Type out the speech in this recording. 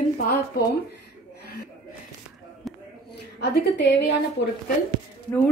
பார்ப்போம். அதுக்கு தேவையான பொருட்கள்.